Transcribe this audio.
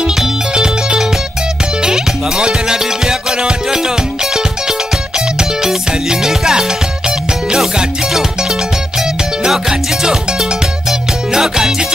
Pamoja na bibi yako na watoto. Salimika. No katitu. No katitu. No katitu.